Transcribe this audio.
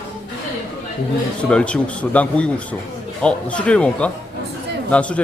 고기국수, 멸치국수. 난 고기국수. 어, 수제비 먹을까? 난 수제비.